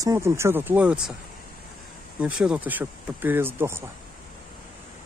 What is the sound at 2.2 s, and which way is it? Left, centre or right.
Speech, centre.